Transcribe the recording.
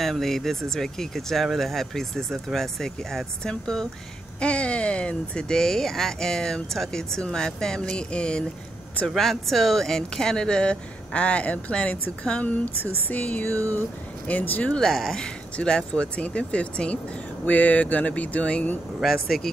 Family, this is Reki Kajara, the High Priestess of the Ra Sekhi Arts Temple, and today I am talking to my family in Toronto and Canada. I am planning to come to see you in July 14th and 15th. We're going to be doing Ra Sekhi.